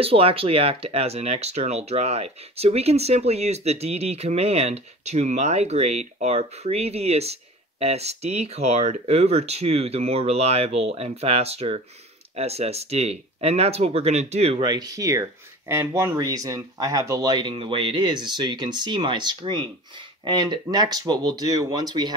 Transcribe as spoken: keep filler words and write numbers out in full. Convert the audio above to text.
This will actually act as an external drive. So we can simply use the D D command to migrate our previous S D card over to the more reliable and faster S S D. And that's what we're gonna do right here. And one reason I have the lighting the way it is is so you can see my screen. And next, what we'll do once we have